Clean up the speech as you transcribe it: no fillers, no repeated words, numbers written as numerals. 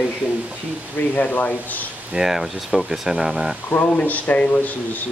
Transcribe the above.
T3 headlights. Yeah, I was just focusing on that. Chrome and stainless is